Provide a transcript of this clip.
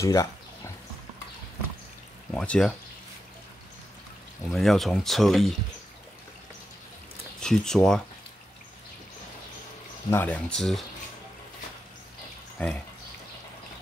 对啦，我这我们要从侧翼去抓那两只，哎。